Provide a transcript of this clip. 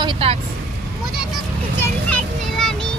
रोहिताक्ष। मुझे तो kitchen set मिला नहीं।